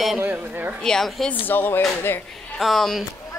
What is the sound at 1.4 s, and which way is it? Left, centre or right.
Speech, left.